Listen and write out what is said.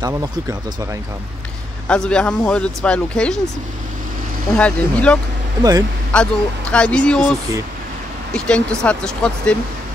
Da haben wir noch Glück gehabt, dass wir reinkamen. Also wir haben heute zwei Locations und halt den Vlog. Immerhin. Also drei Videos. Ist okay. Ich denke, das hat sich trotzdem.